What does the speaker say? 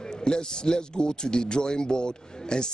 Let's go to the drawing board and.